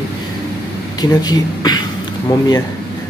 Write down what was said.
किनकि मम्मी।